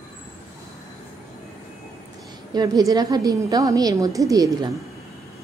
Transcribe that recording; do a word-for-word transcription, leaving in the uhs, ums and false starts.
এবার ভেজে রাখা ডিমটাও আমি এর মধ্যে দিয়ে দিলাম।